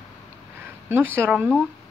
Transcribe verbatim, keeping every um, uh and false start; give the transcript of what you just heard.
Но все равно.